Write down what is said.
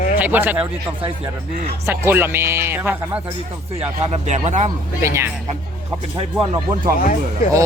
ไทยพวน แถวนี้ต้องใส่เสียแบบนี้ สกลเหรอแม่ แต่ว่าขันมาแถวนี้ต้องซื้อยาทาน้ำแดงมาน้ำ เป็นอย่าง เขาเป็นไทยพ่วนเนาะพ่วนทองมันมือ โอ้